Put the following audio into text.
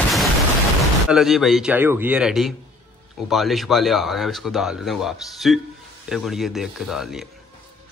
चलो जी भाई, चाय हो गई है रेडी, उबाले शुबाले आ गए, अब इसको डाल देते हैं वापसी। एक मिनट, ये देख के डाल दिए।